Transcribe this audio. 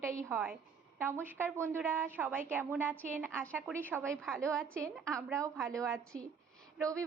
হয়। নমস্কার বন্ধুরা, সবাই কেমন আছেন? আশা করি সবাই ভালো আছেন, আমরাও ভালো আছি। রবি।